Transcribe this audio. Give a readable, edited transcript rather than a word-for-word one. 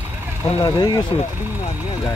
Pala de ge su.